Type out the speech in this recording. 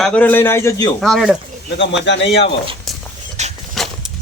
કાગળિયો લઈને આવી જજો. હા, હેડો. નકર મજા નહીં આવે.